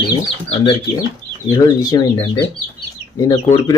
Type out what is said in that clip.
అందరికీ ఈరోజు విషయం ఏంటంటే, నిన్న కోడిపిల్ల.